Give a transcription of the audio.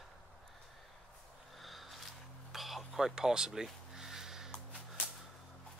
Quite possibly.